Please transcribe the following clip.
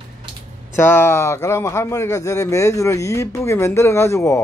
자, 그러면 할머니가 저래 메주를 이쁘게 만들어 가지고.